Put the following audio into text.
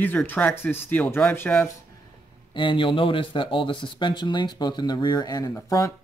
These are Traxxas steel drive shafts, and you'll notice that all the suspension links, both in the rear and in the front,